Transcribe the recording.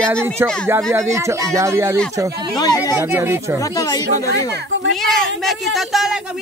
Había dicho, ya había dicho, ya había dicho. Ya había dicho. Yo estaba ahí cuando dijo. Mire, me quitó toda la comida.